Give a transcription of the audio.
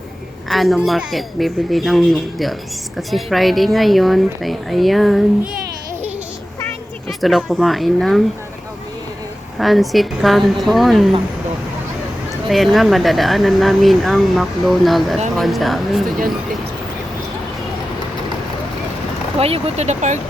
Ano market, bibili ng noodles. Kasi Friday ngayon, kaya ayan. Gusto daw kumain ng pansit canton. Ayan nga, madadaanan namin ang McDonald's at saka Jollibee. Estudyante. Why you go to the park?